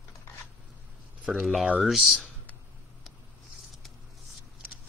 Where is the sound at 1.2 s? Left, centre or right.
Centre.